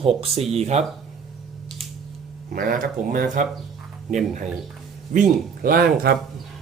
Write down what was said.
64 ครับ มาครับผมมาครับ เน้นให้วิ่งล่างครับ